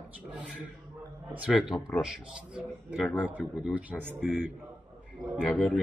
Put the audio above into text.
Sve je to prošlost. Treba gledati u budućnost i ja verujem.